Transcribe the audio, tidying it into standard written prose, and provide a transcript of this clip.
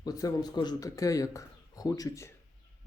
Оце вам скажу таке, як хочуть.